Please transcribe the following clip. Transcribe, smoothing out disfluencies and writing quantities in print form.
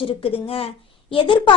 இருக்குதுங்க.